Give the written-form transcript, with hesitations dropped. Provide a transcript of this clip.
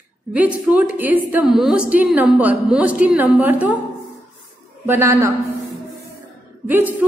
Which fruit is the most in number? Most in number तो बनाना। Which fruit